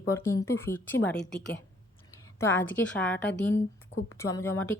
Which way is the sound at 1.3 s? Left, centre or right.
Left.